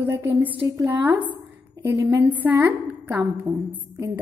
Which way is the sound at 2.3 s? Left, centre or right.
Right.